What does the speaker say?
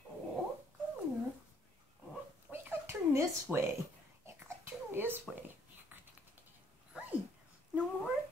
Oh, come here. We could turn this way. You could turn this way. Hi. No more?